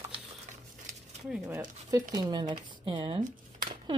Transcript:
We're about 15 minutes in.